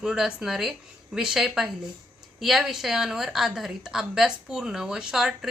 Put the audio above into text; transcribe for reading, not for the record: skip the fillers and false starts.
असणारे विषय पाहिले. या विषयांवर आधारित अभ्यासपूर्ण व शॉर्ट.